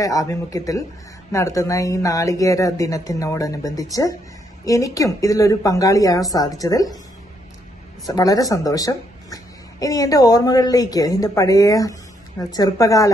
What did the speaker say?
ആഭിമുഖ്യത്തിൽ നടത്തുന്ന ഈ നാളികേര ദിനത്തിനോടനുബന്ധിച്ച് എനിക്കും ഇതിലൊരു പങ്കാളിയാകാൻ സാധിച്ചതിൽ വളരെ സന്തോഷം. ഇനി എന്റെ ഓർമ്മകളിലേക്ക്, എന്റെ പഴയ ചെറുപ്പകാല